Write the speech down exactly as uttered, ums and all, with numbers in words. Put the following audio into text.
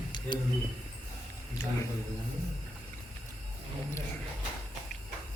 એ બધું ચાલુ કરી દેવાનું.